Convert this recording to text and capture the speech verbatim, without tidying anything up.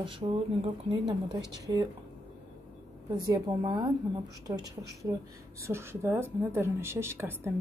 Шуд, нигоҳ кунед, намудаш чӣ хел зеб омад. Мана пуштош чӣ хел хушрӯ сурх шудааст. Мана дарунаша шикаста.